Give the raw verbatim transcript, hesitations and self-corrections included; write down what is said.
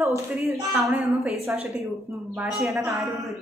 ഒത്തിരി തവണയൊന്നും face wash ഇട്ട് wash ചെയ്യേണ്ട കാര്യമൊന്നുമില്ല.